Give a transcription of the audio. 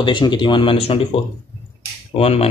Position कितनी 1 - 24, 1।